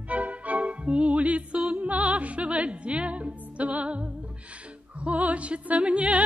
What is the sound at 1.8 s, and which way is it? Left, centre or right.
Speech, right.